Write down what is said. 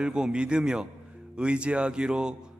알고 믿으며 의지하기로.